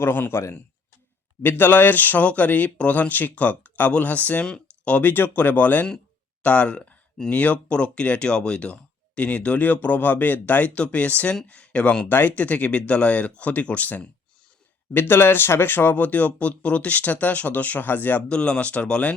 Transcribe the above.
গ্রহণ করেন। বিদ্যালয়ের সহকারী প্রধান শিক্ষক আবুল হাসেম অভিযোগ করে বলেন, তার নিয়োগ প্রক্রিয়াটি অবৈধ। তিনি দলীয় প্রভাবে দায়িত্ব পেয়েছেন এবং দায়িত্বে থেকে বিদ্যালয়ের ক্ষতি করছেন। বিদ্যালয়ের সাবেক সভাপতি ও প্রতিষ্ঠাতা সদস্য হাজী আবদুল্লাহ মাস্টার বলেন।